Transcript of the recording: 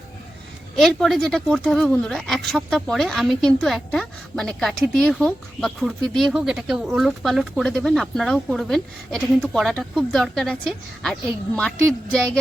এরপরে যেটা করতে হবে বন্ধুরা, এক সপ্তাহ পরে আমি কিন্তু একটা মানে কাঠি দিয়ে হোক বা খুরপি দিয়ে হোক এটাকে ওলট পালট করে দেবেন, আপনারাও করবেন, এটা কিন্তু করাটা খুব দরকার আছে। আর এই মাটির জায়গায়।